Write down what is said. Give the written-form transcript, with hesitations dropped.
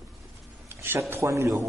Chaque 3000 euros.